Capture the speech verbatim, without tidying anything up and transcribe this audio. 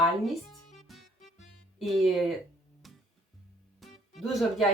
І дуже вдячна.